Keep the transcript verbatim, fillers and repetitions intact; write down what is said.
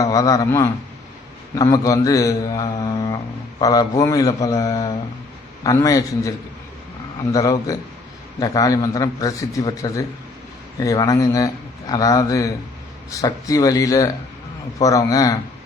அவதாரமும் நமக்கு வந்து பல பூமியில் பல நன்மையை செஞ்சுருக்கு. அந்த அளவுக்கு இந்த காளி மந்திரம் பிரசித்தி பெற்றது. இதை வணங்குங்க. அதாவது சக்தி வழியில் போகிறவங்க.